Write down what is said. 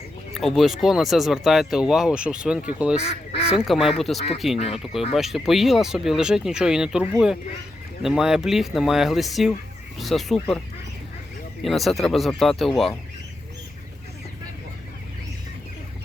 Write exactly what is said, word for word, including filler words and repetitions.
Обов'язково на це звертайте увагу, щоб свинки, коли свинка має бути спокійною такою. Бачите, поїла собі, лежить, нічого її не турбує, немає бліх, немає глистів, все супер. І на це треба звертати увагу.